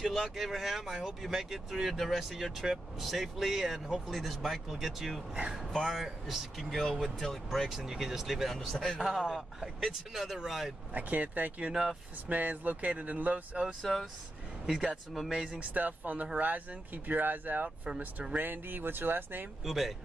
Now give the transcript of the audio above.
You luck, Abraham. I hope you make it through the rest of your trip safely, and hopefully this bike will get you far as it can go until it breaks and you can just leave it on the side of the road. It's another ride. I can't thank you enough. This man's located in Los Osos. He's got some amazing stuff on the horizon. Keep your eyes out for Mr. Randy. What's your last name? Ube.